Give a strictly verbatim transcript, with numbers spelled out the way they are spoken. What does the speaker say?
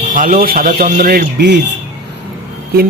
ভালো সাদা চন্দনের বীজ। কিন্তু।